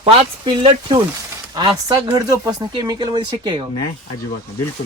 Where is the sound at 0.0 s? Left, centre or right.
Centre.